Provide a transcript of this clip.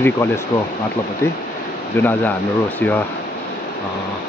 कलेजको माथिल्लोपट्टि, जुन आज हाम्रो सेवा।